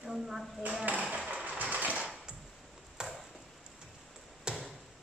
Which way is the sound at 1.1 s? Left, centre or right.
Right.